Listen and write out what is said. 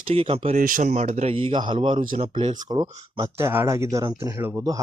Comparison ಮಾಡಿದ್ರೆ ಈಗ ಹಲವಾರು ಜನ ಪ್ಲೇಯರ್ಸ್ಗಳು ಮತ್ತೆ ಆ್ಯಡ್ ಆಗಿದ್ದಾರೆ ಅಂತಲೇ ಹೇಳ್ಬೋದು.